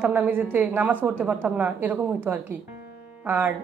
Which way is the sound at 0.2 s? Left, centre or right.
Right.